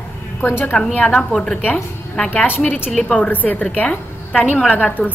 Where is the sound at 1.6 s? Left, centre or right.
Left.